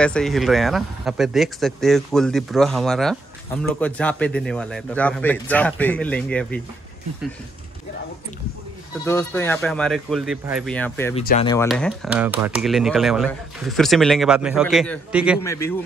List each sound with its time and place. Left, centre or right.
0.0 s speech: centre
9.0 s speech: centre
11.1 s speech: left
11.6 s speech: centre
15.4 s speech: centre